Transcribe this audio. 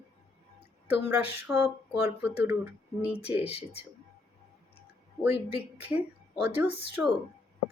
তোমরা সব কল্পতরুর নিচে এসেছ। ওই বৃক্ষে অজস্র।